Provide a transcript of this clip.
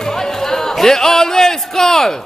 They always call.